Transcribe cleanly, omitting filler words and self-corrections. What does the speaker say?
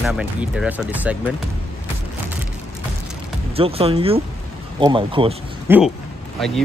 Up and eat the rest of this segment. Jokes on you. Oh my gosh. Yo, I give.